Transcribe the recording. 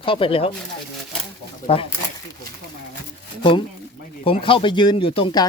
เข้าไปแล้ว ไป ผมเข้าไปยืนอยู่ตรงกลาง